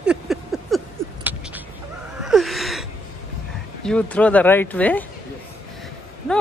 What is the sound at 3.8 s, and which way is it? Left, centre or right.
Speech, centre.